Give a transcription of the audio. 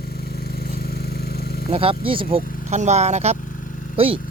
นะครับ 26 ธันวานะครับ เฮ้ย